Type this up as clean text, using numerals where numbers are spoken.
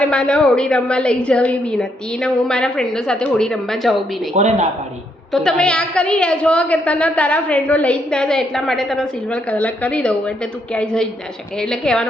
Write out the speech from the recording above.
મને હોળી રમવા લઈ જવી બી નથી ને હું મારા ફ્રેન્ડો સાથે હોળી રમવા જાઉં બી નહીં. કોને ના પાડી? તો તમે આ કરી રહ્યા છો કે તને તારા ફ્રેન્ડો લઈ જ ના જાય એટલા માટે તને સિલ્વર કલર કરી દઉં એટલે તું ક્યાંય જઈ જ ના શકે, એટલે કહેવાનો.